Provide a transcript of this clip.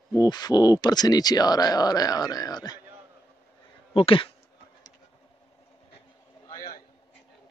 ओफो, ऊपर से नीचे आ रहा है, आ रहा है, आ रहा है, आ रहा है। ओके।